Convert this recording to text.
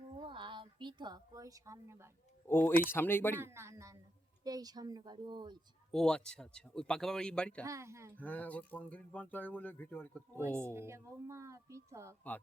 ও পৃথক, ওই সামনে বাড়ি। ও, এই সামনে এই বাড়ি? না না না না, এই সামনে বাড়ি, ওই যে। ও আচ্ছা আচ্ছা, ওই পাকা বাড়ি বাড়িটা? হ্যাঁ হ্যাঁ। হ্যাঁ, ও কংক্রিট বানতে হবে বলে ভিটে বাড়ি করতে। ও। ওই ছেলে বৌমা পৃথক। আচ্ছা।